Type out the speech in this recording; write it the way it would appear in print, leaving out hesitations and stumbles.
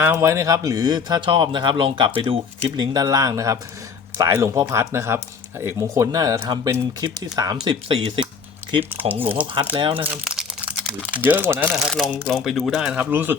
ามไว้นะครับ หรือถ้าชอบนะครับ ลองกลับไปดูคลิปลิงก์ด้านล่างนะครับ สายหลวงพ่อพัดนะครับ เอกมงคลน่าจะทำเป็นคลิปที่ 30 40 คลิปของหลวงพ่อพัดแล้วนะครับ หรือเยอะกว่านั้นนะครับ ลองไปดูได้นะครับรุ่นสุด